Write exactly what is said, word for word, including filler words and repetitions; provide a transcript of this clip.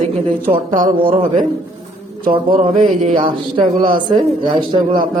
কিন্তু এই চটটা আরো বড় হবে, চট বড় হবে। এই যে আঁশটাগুলো আছে, এই আঁশটাগুলো আপনার।